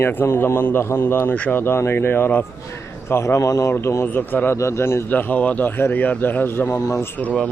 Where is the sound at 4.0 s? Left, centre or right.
Left.